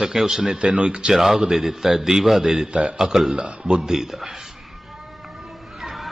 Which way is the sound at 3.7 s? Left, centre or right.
Right.